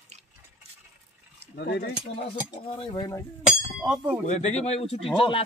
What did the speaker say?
ल रेडी? पकारै भएन कि। अब देखि मै उछुटिन्छ।